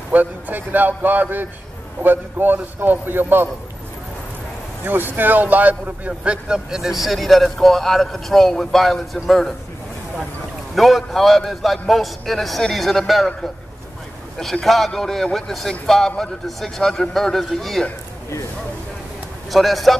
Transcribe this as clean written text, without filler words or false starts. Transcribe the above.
Whether you're taking out garbage or whether you go in the store for your mother, you are still liable to be a victim in this city that has gone out of control with violence and murder. Newark, however, is like most inner cities in America. In Chicago, they are witnessing 500 to 600 murders a year. So there's something.